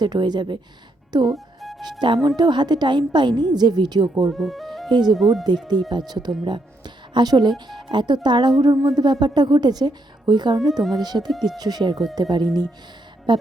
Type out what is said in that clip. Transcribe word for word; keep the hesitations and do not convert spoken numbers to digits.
Set হয়ে যাবে। তো তেমনটাও হাতে টাইম পাইনি যে ভিডিও করব। এই যে বোর্ড দেখতেই পাচ্ছ তোমরা। আসলে এত তাড়াহুড়োর মধ্যে ব্যাপারটা ঘটেছে, ওই কারণে তোমাদের সাথে কিচ্ছু শেয়ার করতে পারিনি।